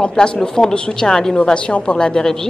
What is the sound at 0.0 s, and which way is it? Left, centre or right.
A woman's voice, centre.